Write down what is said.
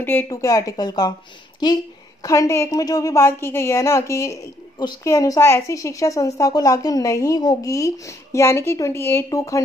28(2) के आर्टिकल का, कि खंड 1 में जो भी बात की गई है ना कि उसके अनुसार ऐसी शिक्षा संस्था को लागू नहीं होगी, यानी कि 28(2) खंड।